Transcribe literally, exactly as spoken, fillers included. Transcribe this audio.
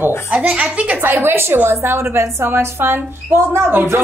I think I think it's. I wish it was. That would have been so much fun. Well, no, Oh, because.